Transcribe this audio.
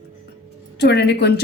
చూడండి, కొంచెం.